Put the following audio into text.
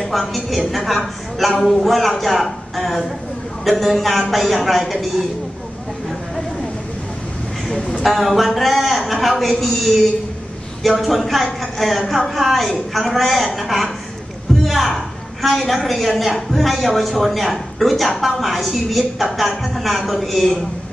ความคิดเห็นนะคะเราว่าเราจะ ดำเนินงานไปอย่างไรก็ดี วันแรกนะคะเวที เยาวชนค่ายเข้าค่ายครั้งแรกนะคะเพื่อให้นักเรียนเนี่ยเพื่อให้เยาวชนเนี่ยรู้จักเป้าหมายชีวิตกับการพัฒนาตนเอง